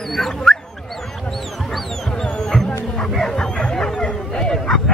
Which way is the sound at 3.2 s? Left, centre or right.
Left.